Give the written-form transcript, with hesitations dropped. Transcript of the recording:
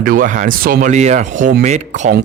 ดูอาหารโซมาเลีย homemade ของ